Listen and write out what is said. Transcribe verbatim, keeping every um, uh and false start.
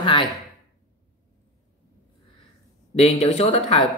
hai. Điền chữ số thích hợp.